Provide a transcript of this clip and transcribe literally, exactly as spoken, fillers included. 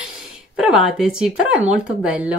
Provateci, però è molto bello.